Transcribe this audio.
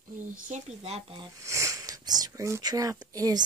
I mean, he can't be that bad. Springtrap is